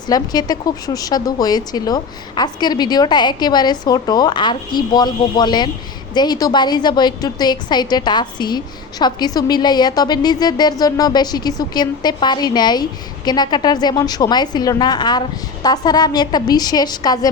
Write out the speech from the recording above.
খেতে খুব সুস্বাদু হয়েছিল। আজকের ভিডিওটা একেবারে ছোট, আর কি বলবো বলেন, যেহেতু বাড়ি যাব একটু তো এক্সাইটেড আছি সব কিছু মিলাইয়া। তবে নিজেদের জন্য বেশি কিছু কিনতে পারি নাই, কেনাকাটার যেমন সময় ছিল না। আর তাছাড়া আমি একটা বিশেষ কাজে।